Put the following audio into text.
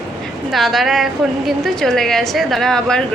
দাদারা এখন কিন্তু চলে গেছে, তারা আবার।